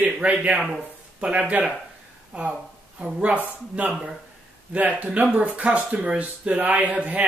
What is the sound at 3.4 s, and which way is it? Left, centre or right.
Speech, right.